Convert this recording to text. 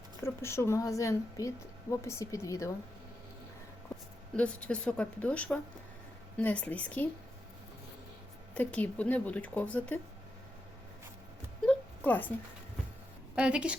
Пропишу магазин в описі під відео. Досить висока підошва, не слизькі. Такі не будуть ковзати. Ну, класні. Такі.